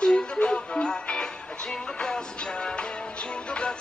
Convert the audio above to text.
Jingle bell rock, jingle bells chime, jingle bells.